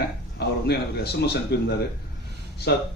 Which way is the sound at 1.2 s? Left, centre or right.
Left.